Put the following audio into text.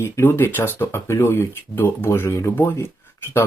І люди часто апелюють до Божої любові, що так.